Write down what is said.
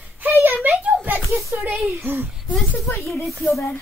Hey, I made your bed yesterday. And this is what you did to your bed.